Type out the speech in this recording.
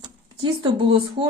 Тісто було схоже.